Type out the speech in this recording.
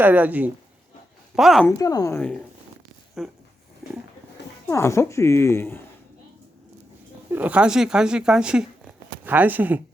이래야지. 발 안 먹잖아. 안 속지. 간식, 간식, 간식, 간식.